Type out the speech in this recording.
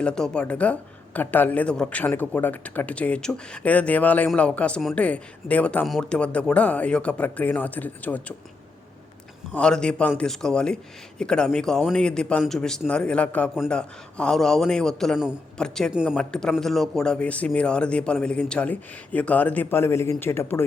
నీళ్ళతో పాటుగా కట్టాలి, లేదా వృక్షానికి కూడా కట్టి చేయొచ్చు. లేదా దేవాలయంలో అవకాశం ఉంటే దేవతామూర్తి వద్ద కూడా ఈ యొక్క ప్రక్రియను ఆచరించవచ్చు. 6 దీపాలను తీసుకోవాలి. ఇక్కడ మీకు ఆవునేయి దీపాలను చూపిస్తున్నారు. ఇలా కాకుండా 6 ఆవునేయి ఒత్తులను ప్రత్యేకంగా మట్టి ప్రమిదలో కూడా వేసి మీరు 6 దీపాలు వెలిగించాలి. ఈ యొక్క 6 దీపాలు వెలిగించేటప్పుడు.